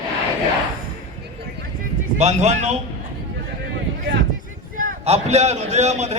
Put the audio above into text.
बांधवांनो, आपल्या हृदयामध्ये.